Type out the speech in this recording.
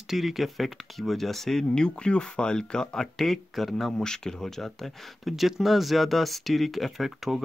Stearic effect की वजह से न्यूक्लियोफाइल का अटैक करना मुश्किल हो जाता है। तो जितना ज़्यादा स्टीरिक इफेक्ट होगा।